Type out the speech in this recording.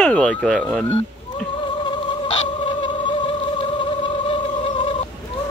I like that one.